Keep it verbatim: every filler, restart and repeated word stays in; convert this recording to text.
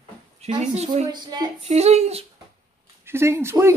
She's eating sweets. She's eating. She's eating sweets.